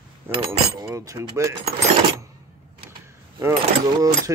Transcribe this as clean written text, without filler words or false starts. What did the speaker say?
That one's a little too big. That one's a little too.